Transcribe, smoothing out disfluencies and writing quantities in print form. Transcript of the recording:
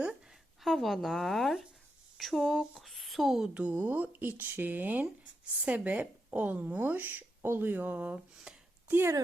Havalar çok soğuduğu için sebep olmuş oluyor. Diğer